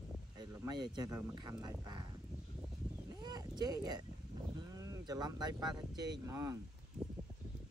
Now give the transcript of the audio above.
ហើយល្មីឲ្យចេះតែមកខំដៃប៉ានេះចេកច្រឡំដៃប៉ាថាចេកហ្មង។